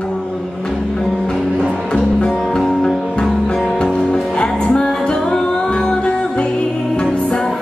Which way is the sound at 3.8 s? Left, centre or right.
Centre.